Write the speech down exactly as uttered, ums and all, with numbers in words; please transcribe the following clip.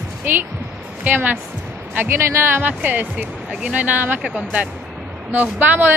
Y, ¿qué más? Aquí no hay nada más que decir, aquí no hay nada más que contar. Nos vamos de